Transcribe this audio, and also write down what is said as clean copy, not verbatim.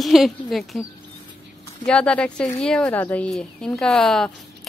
ये देखें, ज़्यादा टेक्सचर ये और आधा ये है इनका।